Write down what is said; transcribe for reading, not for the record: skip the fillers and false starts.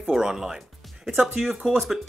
for online. It's up to you, of course, but